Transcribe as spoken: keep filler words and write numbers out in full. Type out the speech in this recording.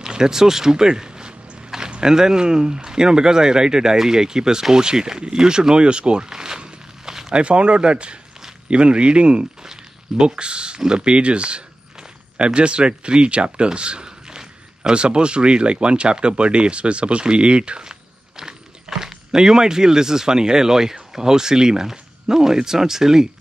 That's so stupid. And then, you know, because I write a diary, I keep a score sheet. You should know your score. I found out that even reading books, the pages, I've just read three chapters. I was supposed to read like one chapter per day, so it's supposed to be eight. Now you might feel this is funny. Hey, Loy, how silly, man. No, it's not silly.